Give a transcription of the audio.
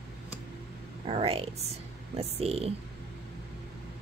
All right, let's see.